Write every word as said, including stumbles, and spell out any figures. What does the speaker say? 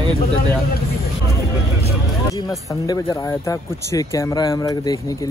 जूते तैयार। जी मैं संडे बाजार आया था कुछ कैमरा वैमरा देखने के लिए।